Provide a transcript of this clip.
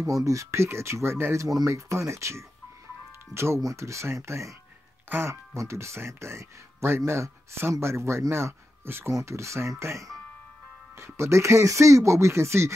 Want to do is pick at you right now. They just want to make fun at you. Job went through the same thing. I went through the same thing. Right now, somebody right now is going through the same thing. But they can't see what we can see.